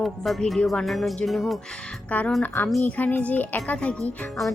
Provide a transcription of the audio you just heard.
হোক বা ভিডিও বানানোর জন্য হোক, কারণ আমি এখানে যে একা থাকি, আমাদের।